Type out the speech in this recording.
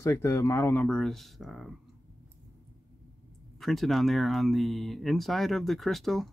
Looks like the model number is printed on there on the inside of the crystal.